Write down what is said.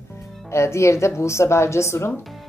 Diğeri de Buse Belcesur'un.